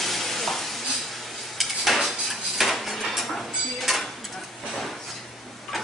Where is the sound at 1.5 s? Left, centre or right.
Centre.